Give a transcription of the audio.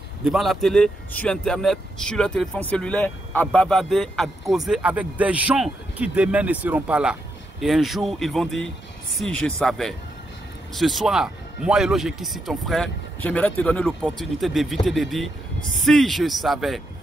Devant la télé, sur Internet, sur leur téléphone cellulaire, à bavarder, à causer avec des gens qui demain ne seront pas là. Et un jour, ils vont dire, si je savais. Ce soir, moi, Eloge Ekissi, ton frère, j'aimerais te donner l'opportunité d'éviter de dire, si je savais.